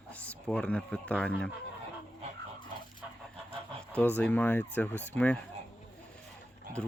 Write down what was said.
Спорне питання. Хто займається гусьми?